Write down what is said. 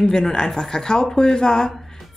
Nehmen wir nun einfach Kakaopulver,